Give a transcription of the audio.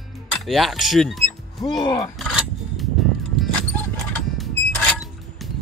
The action.